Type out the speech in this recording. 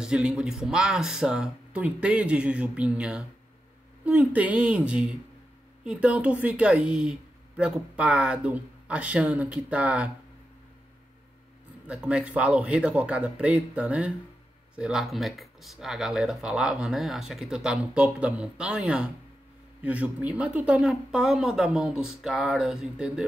De língua de fumaça. Tu entende, Jujubinha? Não entende. Então tu fica aí preocupado, achando que tá, como é que fala, o rei da cocada preta, né? Sei lá como é que a galera falava, né? Acha que tu tá no topo da montanha, Jujubinha, mas tu tá na palma da mão dos caras, entendeu?